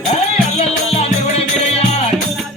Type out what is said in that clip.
అల్లల్లల్లా దేవుడే వీరయ్య.